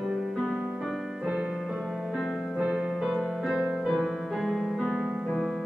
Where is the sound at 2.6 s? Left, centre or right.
Centre.